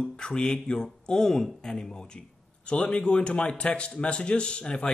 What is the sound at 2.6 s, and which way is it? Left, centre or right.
Speech, left.